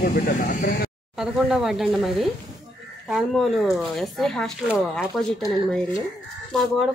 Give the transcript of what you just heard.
11వ ward అండి మాది. Kanumolu SC hostel opposite అండి మా ఇల్లు. మా గోడ.